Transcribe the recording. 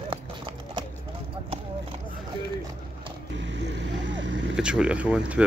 كتشوفوا الاخوان.